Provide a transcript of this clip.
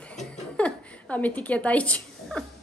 Am eticheta aici.